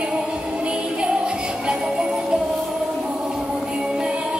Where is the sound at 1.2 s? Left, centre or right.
Centre.